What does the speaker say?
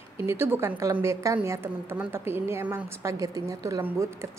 Ini tuh bukan kelembekan ya teman-teman, tapi ini emang spaghettinya tuh lembut.